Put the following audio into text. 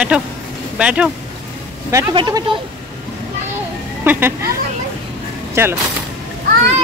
बैठो बैठो बैठो बैठो बैठो। चलो।